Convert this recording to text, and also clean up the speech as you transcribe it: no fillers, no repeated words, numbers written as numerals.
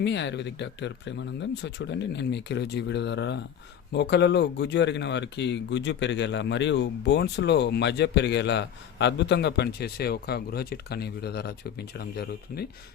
మీ ayurvedic doctor Premanandam. So చూడండి, నేను మీకు ఈరోజు ఈ వీడియో ద్వారా మోకాళ్ళలో గుజ్జు అరిగిన వారికి గుజ్జు పెరిగేలా మరియు బోన్స్లో మజ్జ పెరిగేలా అద్భుతంగా పనిచేసే ఒక గృహ చిట్కాని వీడియో ద్వారా చూపించడం జరుగుతుంది.